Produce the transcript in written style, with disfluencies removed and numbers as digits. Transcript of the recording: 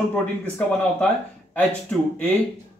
Protein किसका बना होता है? H2A।